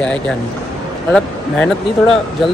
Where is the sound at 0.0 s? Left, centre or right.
Centre.